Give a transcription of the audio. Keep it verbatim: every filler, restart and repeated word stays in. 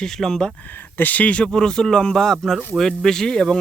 শীষ লম্বা, তো শীষও প্রচুর লম্বা, আপনার ওয়েট বেশি এবং।